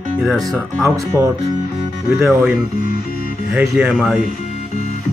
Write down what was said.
It has aux port, video in, HDMI.